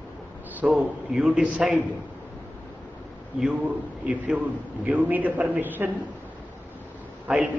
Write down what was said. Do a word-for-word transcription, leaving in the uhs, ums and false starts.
So you decide. You, if you give me the permission, I'll be.